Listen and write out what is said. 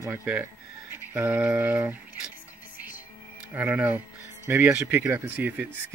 Like that. I don't know. Maybe I should pick it up and see if it